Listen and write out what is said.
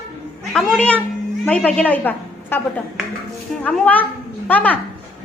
அம்முடியா வைப்பா, கீழே வைப்பா, சாப்பிட்டோம். அம்மு வா, வாமா.